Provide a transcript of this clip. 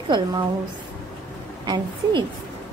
Mouse. And sixth.